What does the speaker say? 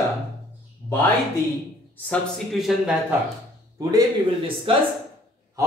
By the substitution method. Today we will discuss how.